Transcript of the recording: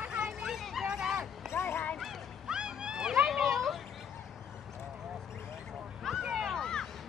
Go, Hamish. Go, Hamish. Go, Mills.